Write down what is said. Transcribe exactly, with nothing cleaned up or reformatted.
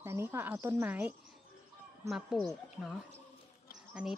อันนี้ก็เอาต้นไม้ มาปลูกเนาะ อันนี้